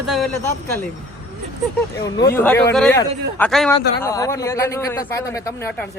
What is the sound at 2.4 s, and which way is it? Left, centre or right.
A man's voice, centre.